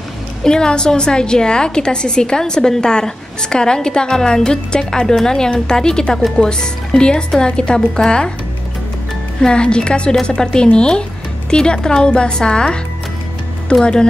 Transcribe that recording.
Ini langsung saja kita sisihkan sebentar. Sekarang kita akan lanjut cek adonan yang tadi kita kukus. Dia setelah kita buka. Nah, jika sudah seperti ini, tidak terlalu basah. Tuh adonan.